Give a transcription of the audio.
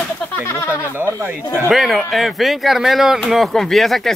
¿Te gusta mi olor, bicha? Bueno, en fin, Carmelo nos confiesa que